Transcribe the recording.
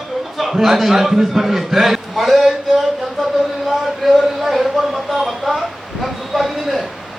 ಅಂತ ಹೇಳ್ತೀನಿ ಬರ್ರಿ. ಮಳೆ ಐತೆ, ಕೆಲಸ ಇಲ್ಲ, ಡ್ರೈವರ್ ಇಲ್ಲ, ಹೇಳ್ಕೊಂಡು ಬರ್ತಾ ಬರ್ತಾ ನಾನು ಸುಸ್ತಾಗಿದ್ದೀನಿ.